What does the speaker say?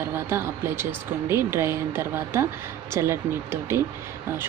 తర్వాత అప్లై చేసుకోండి. డ్రై అయిన తర్వాత చల్లటి నీటితోటి.